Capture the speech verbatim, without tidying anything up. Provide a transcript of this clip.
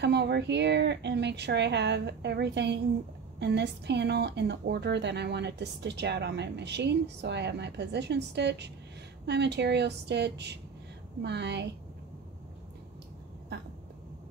Come over here and make sure I have everything in this panel in the order that I want it to stitch out on my machine. So I have my position stitch, my material stitch, my uh,